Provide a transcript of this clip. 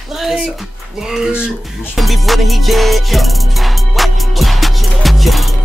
Like. Before he dead. Yeah.